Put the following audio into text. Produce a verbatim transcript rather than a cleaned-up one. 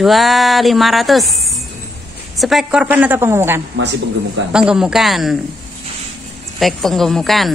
Dua lima ratus. Spek korban atau penggemukan? Masih penggemukan. Penggemukan. Spek penggemukan.